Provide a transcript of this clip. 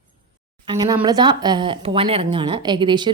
അങ്ങനെ നമ്മളിതാ പോകാൻ ഇറങ്ങുകയാണ്. ഏകദേശം.